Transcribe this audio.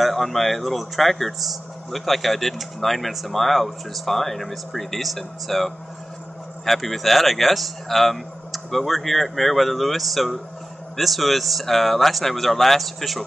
On my little tracker, it looked like I did 9 minutes a mile, which is fine. I mean, it's pretty decent, so happy with that, I guess. But we're here at Meriwether Lewis. So this was, last night was our last official